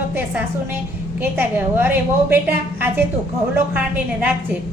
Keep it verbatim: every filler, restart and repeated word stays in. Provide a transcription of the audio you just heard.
વખતે સાસુને કહેતા કે અરે વહુ બેટા, આજે તું ઘઉલો ખાંડીને રાખજે.